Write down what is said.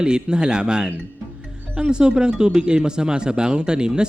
Maliit na halaman. Ang sobrang tubig ay masama sa bagong tanim na